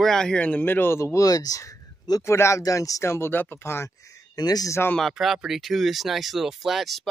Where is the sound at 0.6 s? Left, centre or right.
Left.